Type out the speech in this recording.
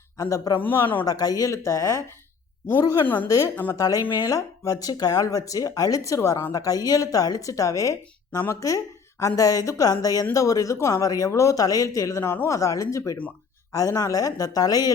அந்த பிரம்மானோட கையெழுத்தை முருகன் வந்து நம்ம தலை மேலே வச்சு கால் வச்சு அழிச்சிருவாராம். அந்த கையெழுத்தை அழிச்சிட்டாவே நமக்கு அந்த இதுக்கு அந்த எந்த ஒரு இதுக்கும் அவர் எவ்வளோ தலையெழுத்து எழுதினாலும் அது அழிஞ்சு போயிடுமா. அதனால் இந்த.